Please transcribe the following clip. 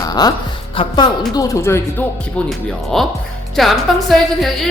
각방 온도 조절기도 기본이고요. 자, 안방 사이즈 그냥